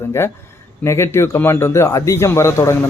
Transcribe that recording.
Negative comment வந்து அதிகம் வர தொடங்கின.